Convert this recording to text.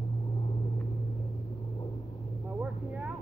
Am I working you out?